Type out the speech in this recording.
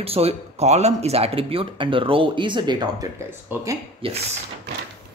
So column is attribute and row is a data object, guys. Okay, yes.